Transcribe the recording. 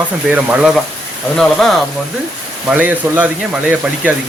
மாதம் பெய்கிற மழை தான். அதனால தான் அவங்க வந்து மழையை சொல்லாதீங்க, மழையை பழிக்காதீங்க.